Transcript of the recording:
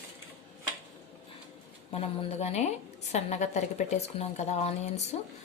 మనం ముందుగానే సన్నగా తరిగి పెట్టేసుకున్నాం కదా ఆనియన్స్.